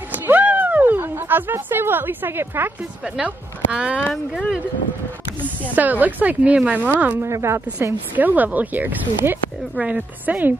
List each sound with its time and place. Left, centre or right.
0.1 s a sound: right
3.2 s speech: centre
5.8 s speech: right
7.2 s a woman's voice: right
8.2 s speech: right
9.8 s speech: centre